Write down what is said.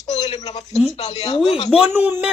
Ou rele m la m ap fè ti pale avè w. Wi, bon nou menm.